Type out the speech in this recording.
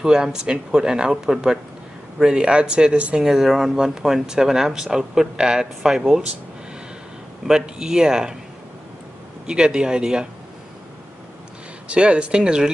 2 amps input and output, but really I'd say this thing is around 1.7 amps output at 5 volts. But yeah, you get the idea. So yeah, this thing is really